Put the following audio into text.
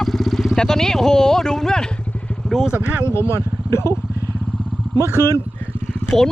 แต่ตอนนี้โอ้โหดูเพื่อน ดูสภาพของผมก่อนดู เมื่อคืน ฝน